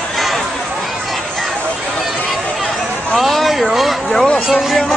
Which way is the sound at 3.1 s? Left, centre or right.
Centre.